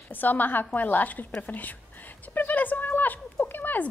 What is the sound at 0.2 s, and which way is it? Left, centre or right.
Speech, left.